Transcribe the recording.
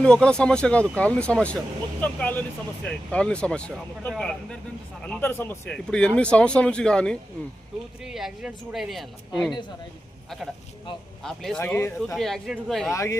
ఒకరి సమస్య కాదు, కాలనీ సమస్య. మొత్తం కాలనీ సమస్య ఇది. కాలనీ సమస్య. మొత్తం కాలనీ అందరి సమస్య ఇది. ఇప్పుడు 8 సంవత్సరాల నుంచి కానీ 2-3 యాక్సిడెంట్స్ కూడా అయినాయి అన్న. అక్కడ ఆ ప్లేస్ లో 2-3 యాక్సిడెంట్స్ కూడా అయినాయి.